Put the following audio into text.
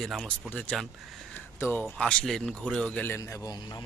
নামাজ পড়তে চান তো আসলেন, ঘুরেও গেলেন এবং নামাজ।